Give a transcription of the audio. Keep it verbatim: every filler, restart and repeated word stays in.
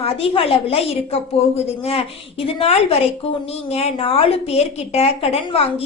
அதிக அளவுல இருக்க போகுதுங்க. இது நாள் வரைக்கும் நீங்க நாலு பேர்கிட்ட கடன் வாங்கி.